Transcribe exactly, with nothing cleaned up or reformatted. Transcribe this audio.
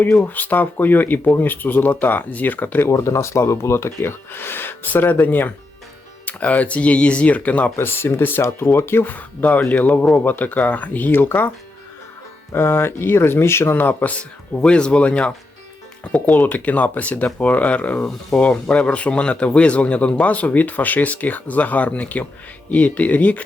Вставкою і повністю золота зірка. Три ордена слави було таких. Всередині цієї зірки напис сімдесят років, далі лаврова така гілка і розміщено напис «Визволення». По колу такі написи, де по, по реверсу монети «Визволення Донбасу від фашистських загарбників». І рік.